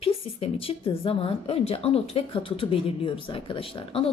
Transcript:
Pil sistemi çıktığı zaman önce anot ve katotu belirliyoruz arkadaşlar. Anot